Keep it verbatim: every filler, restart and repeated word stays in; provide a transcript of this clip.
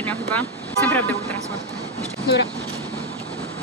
Chyba. Jest naprawdę ultra słodki. Dobra.